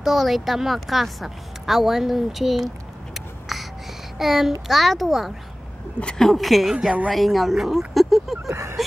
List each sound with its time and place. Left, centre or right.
0.0 s a woman's voice: centre
3.2 s a sound: centre
4.2 s a woman's voice: centre
5.9 s a woman's voice: centre
6.2 s a woman's voice: centre
8.5 s speech: right